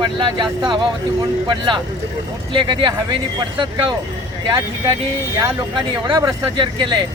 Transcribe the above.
पडला, जास्त हवा होती म्हणून पडला. कुठले कधी हवेनी पडतात का हो? त्या ठिकाणी या लोकांनी एवढा भ्रष्टाचार केलाय.